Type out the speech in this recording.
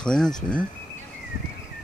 Clouds, man.